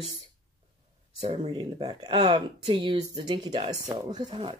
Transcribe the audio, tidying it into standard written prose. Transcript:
Sorry, I'm reading the back. To use the Dinky Dyes. So look at that.